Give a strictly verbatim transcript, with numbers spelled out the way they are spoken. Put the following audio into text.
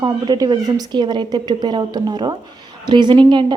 Competitive ఎగ్జామ్స్కి ఎవరైతే prepare అవుతున్నారో రీజనింగ్ అండ్.